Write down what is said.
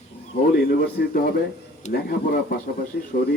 Whole ইউনিভার্সিটিতে হবে। লেখাপড়ার পাশাপাশি শরীর।